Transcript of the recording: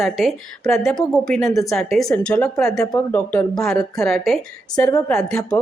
चाटे, प्राध्यापक गोपीनंद चाटे, संचालक प्राध्यापक डॉक्टर भारत खराटे, सर्व प्राध्यापक.